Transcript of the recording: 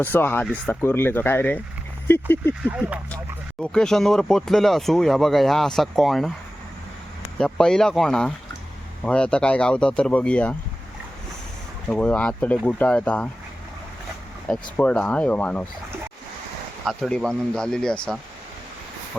असो हा दिसता कुर्लेचो काय रे. लोकेशनवर पोचलेलो असू. ह्या बघा, ह्या असा कोण, ह्या पहिला कोण हा. होय, आता काय गावता तर बघूया. होय, आतडे गुटाळता. एक्सपर्ट हा ह्यो माणूस. आतडी बांधून झालेली असा.